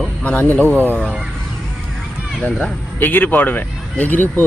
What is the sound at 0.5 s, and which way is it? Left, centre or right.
Speech, left.